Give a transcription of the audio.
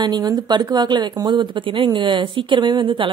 நீங்கள் வந்து படுக்கு வாக்கில் வைக்கும் போது வந்து பார்த்தீங்கன்னா நீங்கள் சீக்கிரமே வந்து தலை